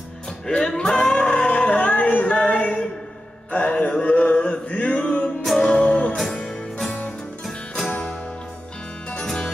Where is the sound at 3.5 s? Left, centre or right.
Left.